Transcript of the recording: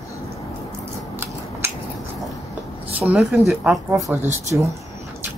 So making the okra for the stew.